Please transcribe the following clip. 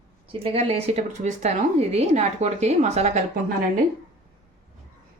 చిల్లిగారులు వేసేటప్పుడు చూపిస్తాను. ఇది నాటుకోడికి మసాలా కలుపుకుంటున్నానండి.